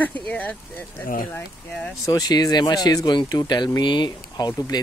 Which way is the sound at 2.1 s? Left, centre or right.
Left.